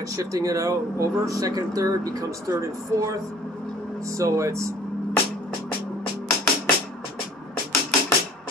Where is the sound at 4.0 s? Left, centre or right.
Right.